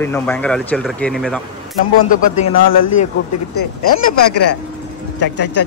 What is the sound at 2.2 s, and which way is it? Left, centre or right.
Speech, left.